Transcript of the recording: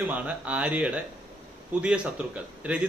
ആര്യയുടെ പുതിയ ശത്രുക്കൾ.